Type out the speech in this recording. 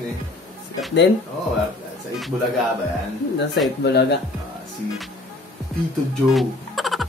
Sikat din? Oo, oh, sa Eat Bulaga ba yan? Nasa Eat Bulaga. Si Tito Joe.